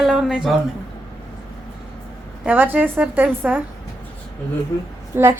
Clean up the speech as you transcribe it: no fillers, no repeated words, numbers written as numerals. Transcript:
ఎలా ఉన్నాయి? బాగున్నాయి. ఎవరు చేశారు తెలుసా?